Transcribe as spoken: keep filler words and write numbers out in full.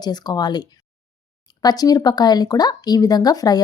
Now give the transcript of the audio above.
చేసుకోవాలి. పచ్చిమిరపకాయల్ని కూడా ఈ విధంగా ఫ్రై.